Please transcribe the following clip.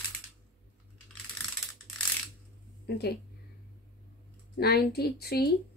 Okay, 93.